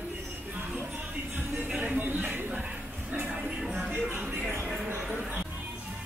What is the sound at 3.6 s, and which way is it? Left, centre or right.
Music, centre.